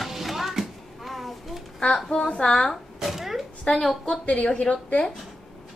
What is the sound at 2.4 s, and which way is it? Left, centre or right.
Speech, centre.